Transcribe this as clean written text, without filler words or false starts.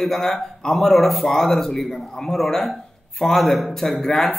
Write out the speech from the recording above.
சொல்லியிருக்காங்க? அமரோட ஃபாதரை சொல்லியிருக்காங்க. அமரோட father, sorry, grand.